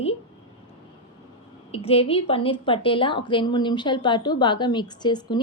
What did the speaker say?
ఈ గ్రేవీ పన్నీర్ పట్టేలా ఒక 2-3 నిమిషాల పాటు బాగా మిక్స్ చేసుకుని.